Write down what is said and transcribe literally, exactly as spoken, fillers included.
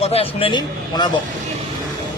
কথা শুনে নিন ওনার বক্তব্য।